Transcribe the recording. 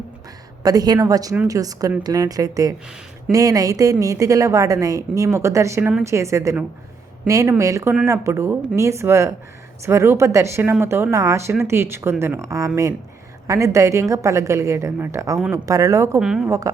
15వ వచనం చూసుకున్నట్లయితే, నేనైతే నీతిగల వాడనై నీ ముఖ దర్శనము చేసేదను, నేను మేల్కొనున్నప్పుడు నీ స్వరూప దర్శనముతో నా ఆశను తీర్చుకుందును. ఆమేన్ అని ధైర్యంగా పలకగలిగాడు అనమాట. అవును, పరలోకం ఒక